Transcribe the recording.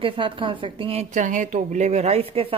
के साथ खा सकती हैं, चाहे तो उबले हुए राइस के साथ।